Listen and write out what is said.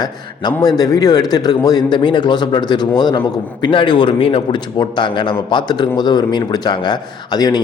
நம்ம இந்த வீடியோ எடுத்துகிட்டு இருக்கும்போது, இந்த மீனை க்ளோஸ்அப்பில் எடுத்துகிட்டு இருக்கும்போது நமக்கு பின்னாடி ஒரு மீனை பிடிச்சி போட்டாங்க. நம்ம பார்த்துட்டு இருக்கும்போது ஒரு மீன் பிடிச்சாங்க. அதையும் நீங்கள்.